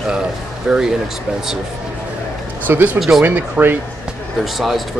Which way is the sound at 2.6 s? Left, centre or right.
Right.